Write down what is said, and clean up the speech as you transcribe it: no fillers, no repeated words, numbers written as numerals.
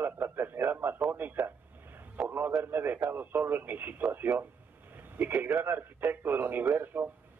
La fraternidad masónica por no haberme dejado solo en mi situación y que el gran arquitecto del universo